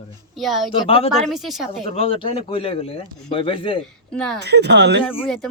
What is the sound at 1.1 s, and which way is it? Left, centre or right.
Speech, centre.